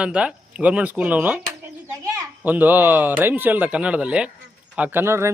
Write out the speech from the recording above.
ಅಂತ ಗೌರ್ಮೆಂಟ್ ಸ್ಕೂಲ್ನವನು ಒಂದು ರೈಮ್ಸ್ ಹೇಳ್ದ ಕನ್ನಡದಲ್ಲಿ. ಆ ಕನ್ನಡ ರೈಮ್ಸ್.